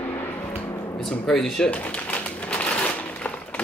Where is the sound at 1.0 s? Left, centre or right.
Centre.